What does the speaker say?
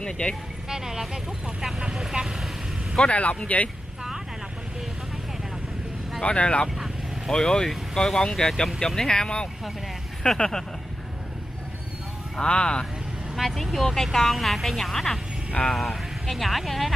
Này chị. Cây này là cây cúc 150 cánh. Có Đại Lộc không chị? Có Đại Lộc bên kia, có mấy cây Đại Lộc bên kia. Đây, có Đại Lộc. Ôi ôi, coi bông kìa, chùm chùm thấy ham không? Nè. À. Mai tiếng vua cây con nè, cây nhỏ nè. À. Cây nhỏ như thế này.